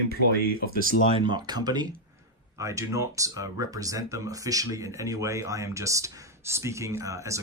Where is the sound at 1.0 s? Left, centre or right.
Centre.